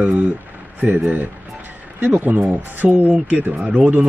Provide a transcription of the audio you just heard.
うせいで、やっぱこの騒音系っていうのかな、ロード。